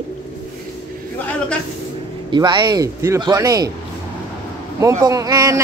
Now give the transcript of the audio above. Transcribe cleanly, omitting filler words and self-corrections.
Iwake lho, Kak. Iwake dilebokne. Mumpung enek.